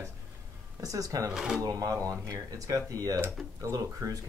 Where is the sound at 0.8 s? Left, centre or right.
Right.